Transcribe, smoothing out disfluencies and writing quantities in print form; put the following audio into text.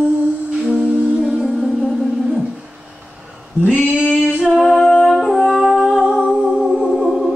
Leaves are brown.